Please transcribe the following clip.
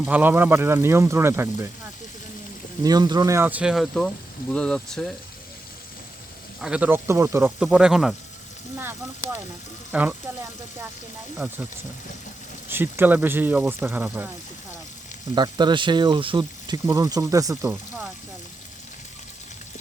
ভালো হবে না, বাট এটা নিয়ন্ত্রণে থাকবে। হ্যাঁ, কিছুটা নিয়ন্ত্রণ। নিয়ন্ত্রণে আছে হয়তো, বোঝা যাচ্ছে। আগে তো রক্ত পড়তো, রক্ত পড়ে এখন আর? না, এখন পড়ে না, কিন্তু শীতকালে অন্তত আসে নাই। আচ্ছা আচ্ছা, শীতকালে বেশি অবস্থা খারাপ হয়। হ্যাঁ, একটু খারাপ। ডাক্তারের সেই ওষুধ ঠিক মতন চলতেছে তো? হ্যাঁ, চলে।